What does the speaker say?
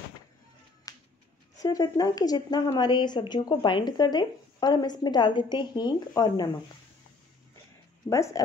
सिर्फ इतना कि जितना हमारे सब्जियों को बाइंड कर दे। और हम इसमें डाल देते हैं हींग और नमक। बस।